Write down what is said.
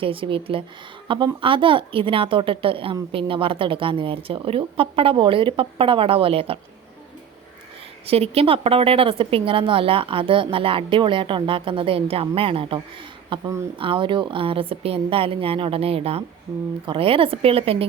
ചേച്ചി വീട്ടിൽ. അപ്പം അത് ഇതിനകത്തോട്ടിട്ട് പിന്നെ വറുത്തെടുക്കാമെന്ന് വിചാരിച്ചു. ഒരു പപ്പട ബോളി, ഒരു പപ്പട വട പോലെയൊക്കെ. ശരിക്കും പപ്പട വടയുടെ റെസിപ്പി ഇങ്ങനൊന്നും അല്ല, അത് നല്ല അടിപൊളിയായിട്ട് ഉണ്ടാക്കുന്നത് എന്റെ അമ്മയാണ് കേട്ടോ. അപ്പം ആ ഒരു റെസിപ്പി എന്തായാലും ഞാൻ ഉടനെ ഇടാം. കുറേ റെസിപ്പികൾ പെൻഡിങ്.